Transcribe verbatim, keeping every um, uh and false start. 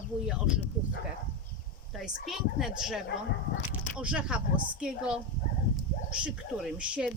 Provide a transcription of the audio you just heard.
Orzechówkę. To jest piękne drzewo orzecha włoskiego, przy którym siedzę.